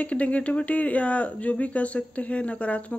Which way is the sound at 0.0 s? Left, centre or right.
Left.